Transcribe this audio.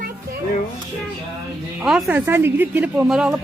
Ne o? Aa sen de gidip gelip onları alıp.